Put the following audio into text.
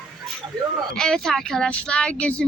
Evet arkadaşlar, gezimiz.